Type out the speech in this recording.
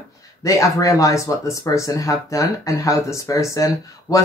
They have realized what this person have done and how this person was.